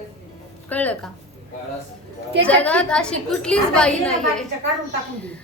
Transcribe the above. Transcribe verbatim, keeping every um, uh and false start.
कळलं का? जगात अशी कुठलीच बाई नाहीये. बाकीच्या काढून टाकून दे.